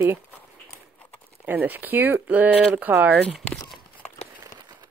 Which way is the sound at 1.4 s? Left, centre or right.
Right.